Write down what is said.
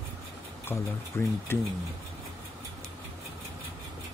Color printing.